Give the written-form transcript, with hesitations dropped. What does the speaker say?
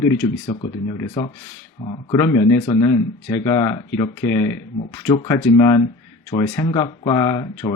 좀 있었거든요. 그래서 그런 면에서는 제가 이렇게 뭐 부족하지만 저의 생각과